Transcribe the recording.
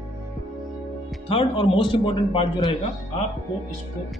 third और most important part जो रहेगा, आपको इसको